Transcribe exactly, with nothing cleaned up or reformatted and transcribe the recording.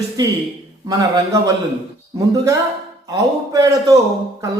సృష్టి మన రంగవల్లులు. ముందుగా ఆవు పేడతో కళ్ళ.